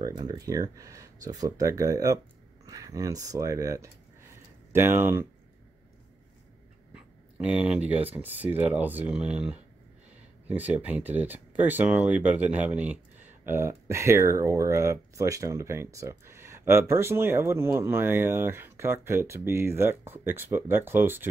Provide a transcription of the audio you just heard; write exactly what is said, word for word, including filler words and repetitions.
Right under here. So flip that guy up and slide it down. And you guys can see that. I'll zoom in. You can see I painted it very similarly, but I didn't have any uh, hair or uh, flesh tone to paint. So uh, personally, I wouldn't want my uh, cockpit to be that expo that close to